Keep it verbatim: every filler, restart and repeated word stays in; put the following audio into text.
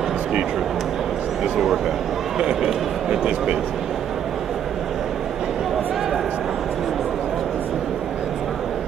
Ski trip. This will work out at this pace.